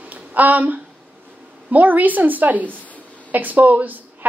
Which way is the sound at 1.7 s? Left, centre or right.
Right.